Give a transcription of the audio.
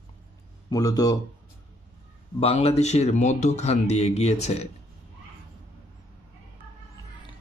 মূলত বাংলাদেশের মধ্যখান দিয়ে গিয়েছে।